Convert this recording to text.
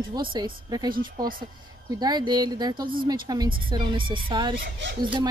De vocês, para que a gente possa cuidar dele, dar todos os medicamentos que serão necessários e os demais.